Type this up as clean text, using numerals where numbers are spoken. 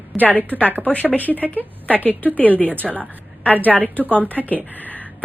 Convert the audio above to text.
যার একটু টাকা পয়সা বেশি থাকে তাকে একটু তেল দিয়ে চলা, আর যার একটু কম থাকে।